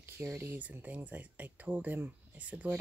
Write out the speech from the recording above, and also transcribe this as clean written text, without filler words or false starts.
Insecurities and things. I told him, I said, Lord,